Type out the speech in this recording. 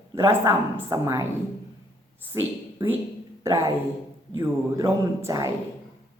ระส่ำสมัย ศิวิไลอยู่ร่มใจ